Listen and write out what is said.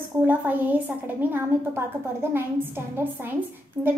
School of IAS academy. நாம் இப்போ பார்க்க போகிறது 9th standard science. இந்த